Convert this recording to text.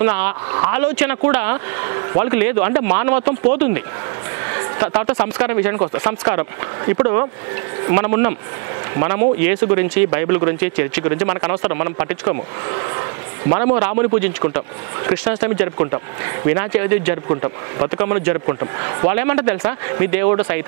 ఆలోచన కూడా వాళ్ళకి లేదు. అంటే మానవత్వం పోతుంది. తర్వాత సంస్కారం విషయానికి వస్తాం. సంస్కారం ఇప్పుడు మనమున్నాం, మనము యేసు గురించి, బైబిల్ గురించి, చర్చి గురించి మనకు అనవసరం, మనం పట్టించుకోము. మనము రాముని పూజించుకుంటాం, కృష్ణాష్టమి జరుపుకుంటాం, వినాయక చవితి జరుపుకుంటాం, బతుకమ్మను జరుపుకుంటాం. వాళ్ళు ఏమంటారు తెలుసా, మీ దేవుడు సైతాన్.